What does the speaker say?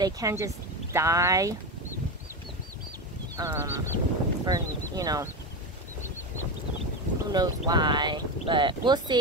They can just die for, you know, who knows why, but we'll see.